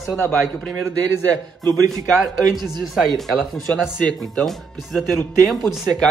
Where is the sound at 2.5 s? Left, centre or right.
Centre.